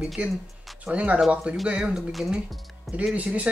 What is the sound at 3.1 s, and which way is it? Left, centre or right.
Speech, right.